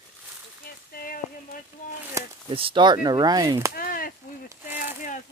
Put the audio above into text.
We can't stay out here much longer. It's starting to rain. Us, we would stay out here as